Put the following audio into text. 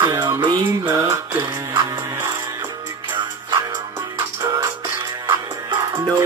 Tell me nothing. No.